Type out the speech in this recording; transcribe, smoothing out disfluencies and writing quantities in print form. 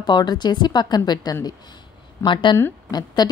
Powder చేసి పక్కన పెట్టండి. మటన్ మెత్తటి.